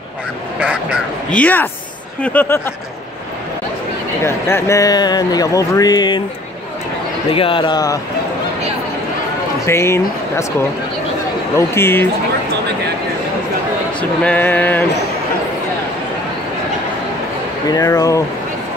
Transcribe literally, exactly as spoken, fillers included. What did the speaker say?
I'm Batman. Yes! They got Batman, they got Wolverine, they got uh, Bane, that's cool. Loki, Superman, Green Arrow.